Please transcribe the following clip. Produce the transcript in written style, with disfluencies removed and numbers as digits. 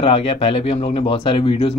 आ गया। पहले भी हम लोग ने बहुत सारे वीडियोस।